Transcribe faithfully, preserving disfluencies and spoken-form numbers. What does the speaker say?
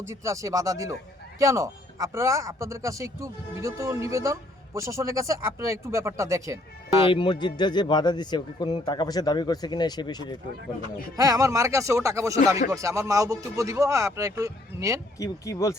মসজিদটা সে বাধা দিল কেন? আপনারা আপনাদের কাছে একটু বিরত নিবেদন প্রশাসনের কাছে, আপনারা একটু ব্যাপারটা দেখেন। এই মসজিদটা যে বাধা দিচ্ছে, ও কি কোনো টাকা পয়সা দাবি করছে কিনা সে বিষয়ে একটু বলবেন আমাকে। হ্যাঁ, আমার মার কাছে ও টাকা পয়সা দাবি করছে। আমার মাও বক্তব্য দিব, হ্যাঁ, আপনারা একটু নেন। কি কি বলছে?